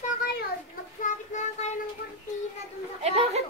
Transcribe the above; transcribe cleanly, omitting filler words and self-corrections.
Pa kayo, magsabit na lang kayo ng kurtina dun sa Eh, bakit?